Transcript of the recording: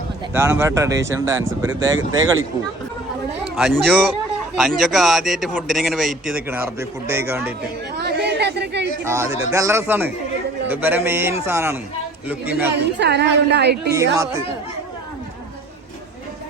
ഇതാണ് ഇവിടെ traditional dance. ഇവര് ദേ കളിക്കൂ. അഞ്ചൊക്കെ ആദ്യമായിട്ട് ഫുഡിന് ഇങ്ങനെ വെയിറ്റ് ചെയ്ത് നിൽക്കണ, അറബി ഫുഡ് കഴിക്കാൻ വേണ്ടിട്ട്. അതില്ല, ഇത് നല്ല രസമാണ്. ഇത് ഇവരെ മെയിൻ സാധനമാണ് ലുക്കിമാത്ത്. സാധനം ആയതുകൊണ്ട് ആയിട്ടില്ല. കീമാത്ത്.